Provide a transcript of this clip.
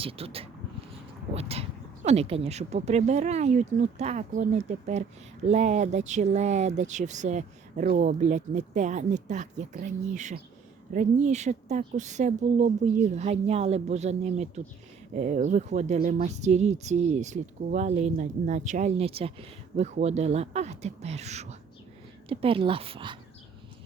Тут. От. Вони, звісно, поприбирають, ну так вони тепер ледачі, ледачі все роблять, не так, як раніше. Раніше так усе було, бо їх ганяли, бо за ними тут виходили мастері, ці слідкували, і начальниця виходила. А тепер що? Тепер лафа.